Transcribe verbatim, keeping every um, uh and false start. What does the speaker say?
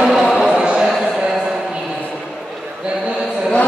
Приглашается Зайцев Игорь. Готовится.